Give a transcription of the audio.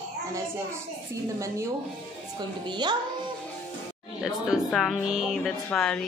And as you have seen the menu, it's going to be yum. That's Tosangi, that's Vari.